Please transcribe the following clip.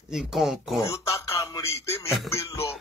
Nǹkan kan. Toyota Camry tèmi gbé lọ.